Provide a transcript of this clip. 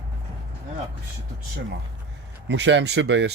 No jakoś się to trzyma. Musiałem szybę jeszcze.